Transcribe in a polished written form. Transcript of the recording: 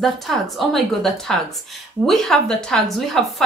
The tags, oh my god, the tags. We have the tags. We have